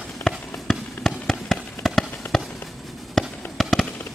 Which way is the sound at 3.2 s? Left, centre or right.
Centre.